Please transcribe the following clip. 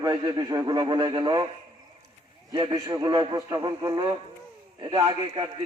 ভাই যে বিষয়গুলো বলে গেল, যে বিষয়গুলো উপস্থাপন করলো, এটা আগেকার।